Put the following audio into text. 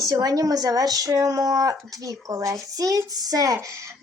Сьогодні ми завершуємо дві колекції. Це